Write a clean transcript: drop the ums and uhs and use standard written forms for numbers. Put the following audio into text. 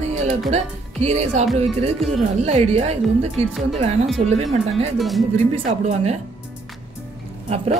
குழந்தைங்களை கூட கீரையை சாப்பிட வைக்கிறதுக்கு இது ஒரு நல்ல ஐடியா. இது வந்து கிட்ஸ் வந்து வேணாம்னு சொல்லவே மாட்டாங்க, இது ரொம்ப விரும்பி சாப்பிடுவாங்க. அப்புறம்.